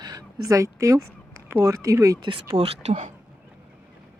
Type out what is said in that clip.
Зайти в порт і вийти з порту.